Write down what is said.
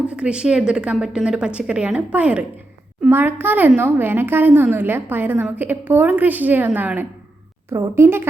നമുക്ക് കൃഷി ചെയ്തെടുക്കാൻ പറ്റുന്നൊരു പച്ചക്കറിയാണ് പയർ. മഴക്കാലമെന്നോ വേനൽക്കാലമെന്നോ ഒന്നുമില്ല, പയർ നമുക്ക് എപ്പോഴും കൃഷി ചെയ്യാവുന്നതാണ്. പ്രോട്ടീന്റെ